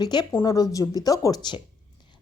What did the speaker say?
পুনরুজ্জীবিত করছে।